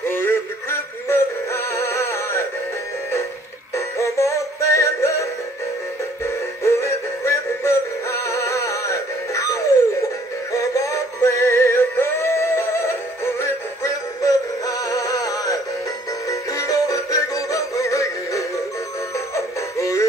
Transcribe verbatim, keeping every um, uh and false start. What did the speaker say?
It's Christmas time. Come on, Santa. Well, it's Christmas time. Ow! Come on, Santa. Well, it's Christmas time. You know the jingles of the ringing.